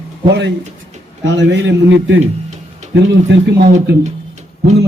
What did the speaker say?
கோடை கால வெயிலை முன்னிட்டு திருவள்ளூர் தெற்கு மாவட்டம் பூந்தமல்லி.